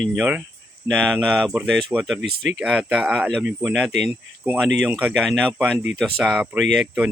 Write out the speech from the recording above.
Jr. ng Burdeos Water District at aalamin po natin kung ano yung kaganapan dito sa proyekto.